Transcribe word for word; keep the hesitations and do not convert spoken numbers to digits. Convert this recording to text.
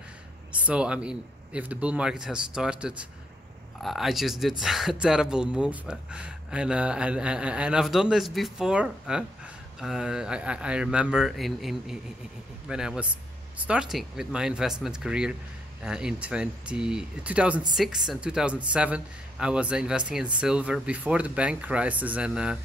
So, I mean, if the bull market has started, I just did a terrible move, uh, and, uh, and, and, and I've done this before. Uh, uh, I, I remember in, in, in, in when I was starting with my investment career uh, in twenty, two thousand six and two thousand seven, I was investing in silver before the bank crisis, and uh,